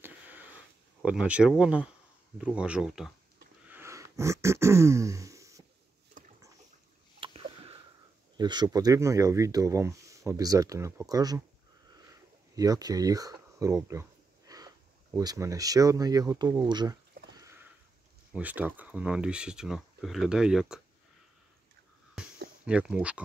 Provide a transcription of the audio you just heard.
Одна червона, друга жовта. Якщо потрібно, я в відео вам обов'язково покажу, як я їх роблю. Ось в мене ще одна є готова вже. Ось так. Вона дійсно виглядає як мушка.